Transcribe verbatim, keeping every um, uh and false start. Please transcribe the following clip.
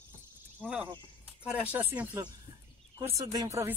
Wow, pare așa simplu. Cursul de improvizație.